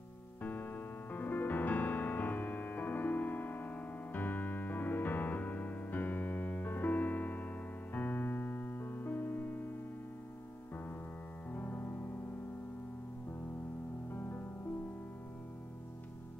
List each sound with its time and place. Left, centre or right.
0.4 s music: left
11.5 s music: left
14.1 s music: left